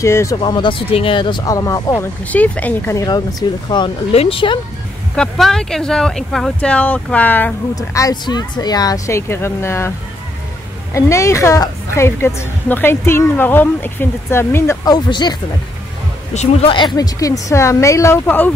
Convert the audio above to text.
Of allemaal dat soort dingen. Dat is allemaal all-inclusief. En je kan hier ook natuurlijk gewoon lunchen. Qua park en zo en qua hotel, qua hoe het eruit ziet. Ja, zeker een 9 geef ik het. Nog geen 10. Waarom? Ik vind het minder overzichtelijk. Dus je moet wel echt met je kind meelopen.